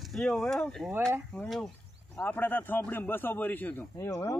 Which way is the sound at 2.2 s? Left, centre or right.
Left.